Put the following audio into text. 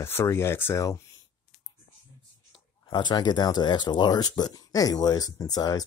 3XL. I'll try and get down to extra large, but anyways, in size.